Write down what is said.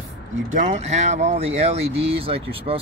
You don't have all the LEDs like you're supposed